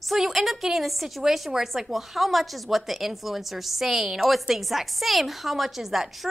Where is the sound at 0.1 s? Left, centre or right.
Centre.